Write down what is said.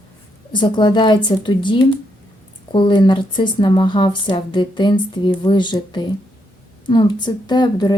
Закладається тоді, коли нарцис намагався в дитинстві вижити. Ну, це те, до речі,